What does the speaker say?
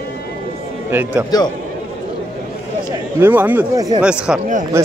عدة. مي محمد الله يسخر.